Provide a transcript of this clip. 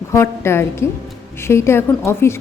ঘরটা আর কি, সেইটা এখন অফিস।